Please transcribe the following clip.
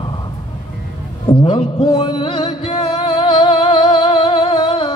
وقل.